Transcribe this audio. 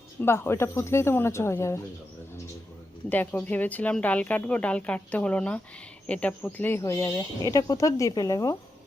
বাহ, ওইটা পুতলেই তো মনে হচ্ছে হয়ে যাবে। দেখো, ভেবেছিলাম ডাল কাটবো, ডাল কাটতে হলো না, এটা পুতলেই হয়ে যাবে। এটা কোথার দিয়ে পেলে গো?